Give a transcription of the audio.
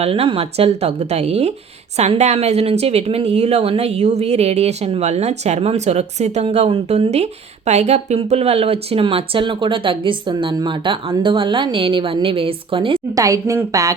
వలన మచ్చలు తగ్గుతాయి. సన్ డ్యామేజ్ నుంచి విటమిన్ ఈలో ఉన్న యూవీ రేడియేషన్ వలన చర్మం సురక్షితంగా ఉంటుంది. పైగా పింపుల్ వల్ల వచ్చిన మచ్చలను కూడా తగ్గిస్తుంది అనమాట. అందువల్ల నేను ఇవన్నీ వేసుకొని టైట్నింగ్ ప్యాక్.